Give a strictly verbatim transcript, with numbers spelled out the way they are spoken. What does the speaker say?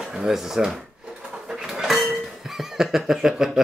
Ouais, c'est ça.